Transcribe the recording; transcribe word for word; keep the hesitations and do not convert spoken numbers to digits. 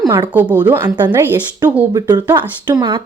ಮಾಡ್ಕೋಬಹುದು. ಅಂತಂದರೆ ಎಷ್ಟು ಹೂ ಬಿಟ್ಟಿರುತ್ತೋ ಅಷ್ಟು ಮಾತ್ರ.